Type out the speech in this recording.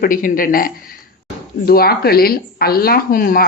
படுகின்றன. துஆக்களில் அல்லாஹும்ம.